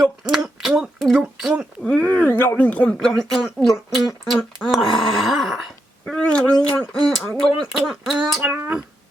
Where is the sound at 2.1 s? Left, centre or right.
Left.